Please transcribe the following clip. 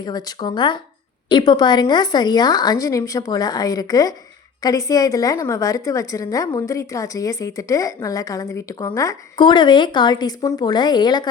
வச்சுக்கோங்க. இப்போ பாருங்கள், சரியாக 5 நிமிஷம் போல் ஆயிருக்கு. கடைசியாக இதில் நம்ம வறுத்து வச்சுருந்த முந்திரி திராட்சையை சேர்த்துட்டு நல்லா கலந்து விட்டுக்கோங்க. கூடவே 1/4 டீஸ்பூன் போல் ஏலக்காய்.